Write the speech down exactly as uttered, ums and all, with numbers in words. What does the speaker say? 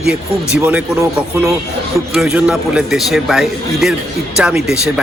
গিয়ে খুব জীবনে কোনো কখনো খুব প্রয়োজন না পড়লে দেশের বাইরে ঈদের ঈদটা আমি দেশের।